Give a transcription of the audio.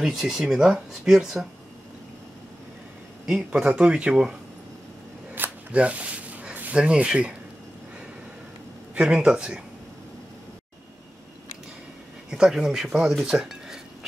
Все семена с перца и подготовить его для дальнейшей ферментации. И также нам еще понадобится